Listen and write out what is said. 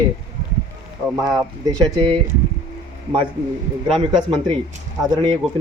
देशाचे ग्रामविकास मंत्री आदरणीय गोपीनाथ.